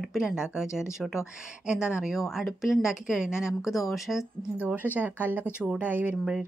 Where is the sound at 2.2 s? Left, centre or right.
Centre.